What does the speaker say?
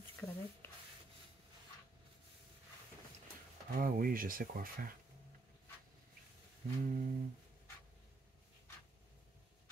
C'est correct. Ah oui, je sais quoi faire.